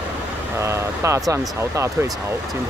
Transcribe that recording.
大涨潮、大退潮，今天。